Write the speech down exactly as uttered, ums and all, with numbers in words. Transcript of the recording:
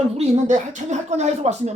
룰이 있는데 할 참여할 거냐 해서 왔으면.